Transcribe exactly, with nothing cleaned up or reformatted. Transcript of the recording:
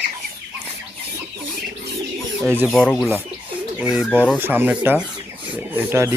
এই যে বড়গুলা, এই বড় সামনেরটা, এটা।